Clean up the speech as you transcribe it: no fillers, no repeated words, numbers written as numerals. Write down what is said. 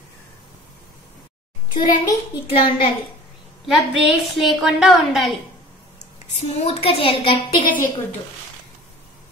చూడండి, ఇట్లా ఉండాలి. ఇలా బ్రేక్స్ లేకుండా ఉండాలి. స్మూత్ గా చేయాలి, గట్టిగా చేయకూడదు.